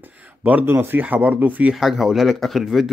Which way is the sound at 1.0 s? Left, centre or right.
Right.